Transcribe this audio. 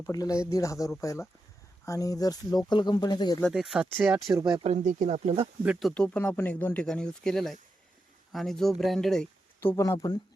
पडलेला आहे 1500 रुपयाला. आणि जर लोकल कंपनीचा घेतला तर एक 700-800 रुपयापर्यंत देखील आपल्याला भेटतो. तो पण आपण एक दोन ठिकाणी यूज केलेला आहे आणि जो ब्रँडेड आहे तो पण आपण.